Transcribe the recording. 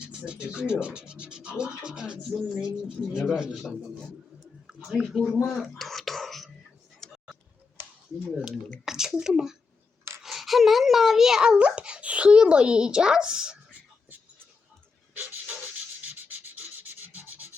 Çıkıyor. O çok az. Bu ne? Ne verdin sen bana? Ay hurma. Bilmiyorum bunu. Açıldı mı? Hemen maviye alıp suyu boyayacağız.